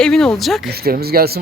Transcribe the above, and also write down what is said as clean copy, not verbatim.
Evin olacak. Müşterimiz gelsin.